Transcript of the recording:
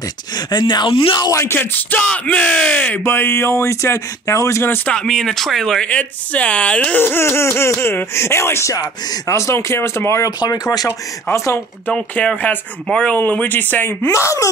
And now no one can stop me! But he only said, now who's gonna stop me in the trailer? It's sad. Anyway, shut up. I also don't care if it's the Mario plumbing commercial. I also don't care if it has Mario and Luigi saying, Mamma